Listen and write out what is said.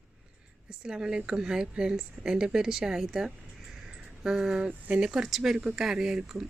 അസ്സലാമു അലൈക്കും. Hi friends, എന്റെ പേര് ഷാഹിദ. എന്നെ കുറച്ച് പേർക്കൊക്കെ അറിയായിരിക്കും.